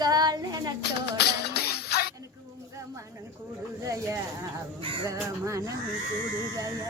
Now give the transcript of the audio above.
நினைச்சோடனே எனக்கு உங்க மனம் கூடுதையா, உங்க மனம் கூடுதையா.